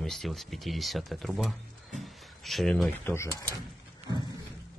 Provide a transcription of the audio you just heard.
Поместилась 50-я труба, шириной тоже.